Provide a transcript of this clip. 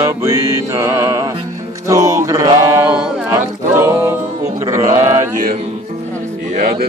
Забыто, кто украл, а кто украден. Я.